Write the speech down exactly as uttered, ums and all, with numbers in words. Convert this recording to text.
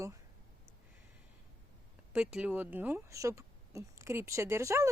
Петлю одну, щоб кріпше держало.